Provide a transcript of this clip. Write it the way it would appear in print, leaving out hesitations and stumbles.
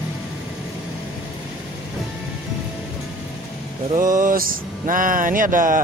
Terus, nah ini ada